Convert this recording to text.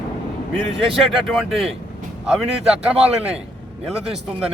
మీరు చేసేటటువంటి అవినీతి అక్రమాలని నిలదీస్తుందని.